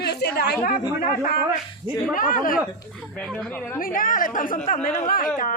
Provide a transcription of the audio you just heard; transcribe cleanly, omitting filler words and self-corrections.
เสียดายมากไม่น่าตามไม่น่าเลย ไม่น่าเลยตำส้มตำได้ตั้งหลายจาน